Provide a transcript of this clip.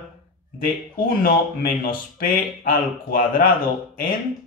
de 1 menos p al cuadrado en